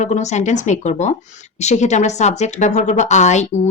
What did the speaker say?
কোনো sentence make করব, সেক্ষেত্রে আমরা সাবজেক্ট ব্যবহার করব আই,